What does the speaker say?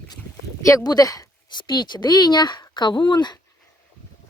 Як буде спіть диня, кавун.